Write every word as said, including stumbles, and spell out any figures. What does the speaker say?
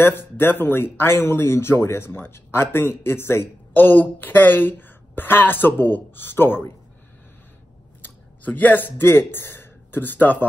Def- definitely, I ain't really enjoyed it as much. I think it's a okay, passable story. So yes, did to the stuff I